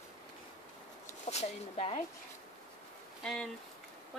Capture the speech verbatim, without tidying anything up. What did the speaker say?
Pop that in the bag. And